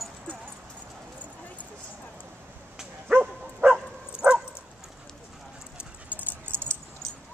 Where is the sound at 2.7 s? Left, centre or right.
Centre.